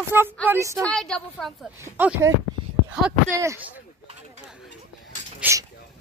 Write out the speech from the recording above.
Front flip. Try a double front flip. Okay. Huck this.